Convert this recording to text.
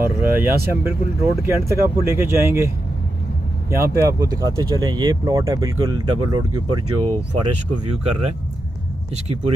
और यहाँ से हम बिल्कुल रोड के एंड तक आपको लेके जाएंगे। यहाँ पे आपको दिखाते चलें, ये प्लॉट है बिल्कुल डबल रोड के ऊपर जो फॉरेस्ट को व्यू कर रहा है। इसकी पूरी।